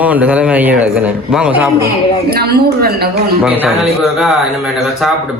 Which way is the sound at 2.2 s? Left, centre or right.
Right.